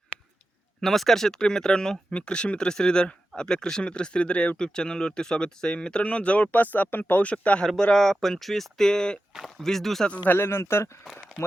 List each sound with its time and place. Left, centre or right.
0.8 s speech: centre; by 7.6 s left
7.9 s speech: centre
9.3 s speech: centre
10.2 s speech: left
11.0 s speech: centre